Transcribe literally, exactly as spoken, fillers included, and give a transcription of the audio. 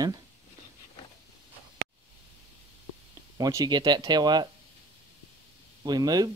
Once you get that tail light removed,